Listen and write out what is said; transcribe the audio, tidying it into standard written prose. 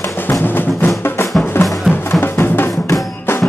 (no speech)